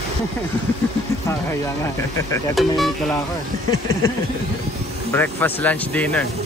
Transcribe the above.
Kaya nga. Kaya tumahimik na lang ako eh. Breakfast, lunch, dinner.